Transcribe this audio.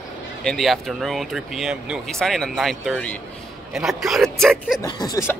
In the afternoon, 3 p.m. No, he's signing at 9:30. And I got a ticket.